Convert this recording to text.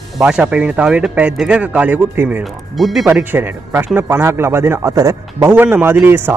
භාෂා ප්‍රවීණතාවයට පැය 2ක කාලයකුත් හිමි වෙනවා. බුද්ධි පරීක්ෂණයට ප්‍රශ්න 50ක් ලබා දෙන අතර බහුවර්ණ මාදිලියේ සහ